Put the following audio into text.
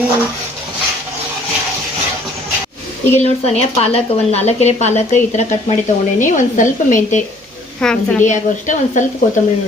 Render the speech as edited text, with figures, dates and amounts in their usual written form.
ಈಗ ಇಲ್ಲಿ ನೋಡಿ ಸಾನಿಯಾ, ಪಾಲಕ್ ಒಂದು 4 ಎಲೆ ಪಾಲಕ್ ಈ ಥರ ಕಟ್ ಮಾಡಿ ತೊಗೊಂಡೇನಿ. ಒಂದು ಸ್ವಲ್ಪ ಮೆಂತೆ, ಒಂದ್ ಹಿಡಿ ಆಗೋಷ್ಟು, ಒಂದು ಸ್ವಲ್ಪ ಕೊತ್ತಂಬರಿ.